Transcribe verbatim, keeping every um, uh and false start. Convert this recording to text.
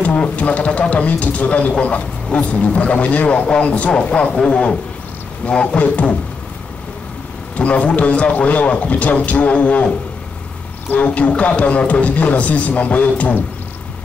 Tunakatakata miti tunadhani kwamba usi niliupanda mwenyewe wa kwangu, sio wa kwako, huo ni wa kwetu. Tunavuta wenzako hewa kupitia mti huo huo. Kwa ukiukata unatuharibia na sisi mambo yetu.